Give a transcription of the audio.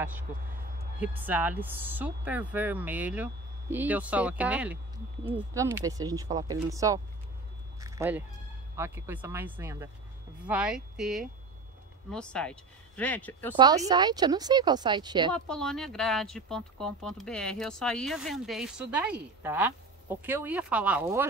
Rhipsalis super vermelho. Deu sol aqui nele? Vamos ver se a gente coloca ele no sol. Olha. Olha que coisa mais linda. Vai ter no site. Gente, eu qual site? Eu não sei qual site é. No apoloniagrade.com.br. Eu só ia vender isso daí, tá? O que eu ia falar hoje.